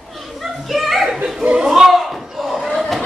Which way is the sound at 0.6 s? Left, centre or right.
Centre.